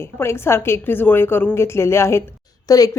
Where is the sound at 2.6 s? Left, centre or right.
Left.